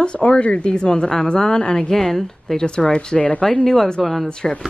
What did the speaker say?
Just ordered these ones on Amazon, and again, they just arrived today. Like, I knew I was going on this trip.